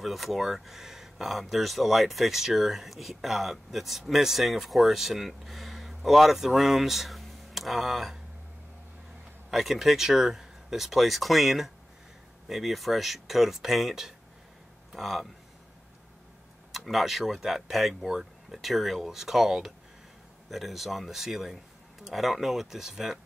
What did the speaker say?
The floor. There's a light fixture that's missing, of course, in a lot of the rooms. I can picture this place clean, maybe a fresh coat of paint. I'm not sure what that pegboard material is called that is on the ceiling. I don't know what this vent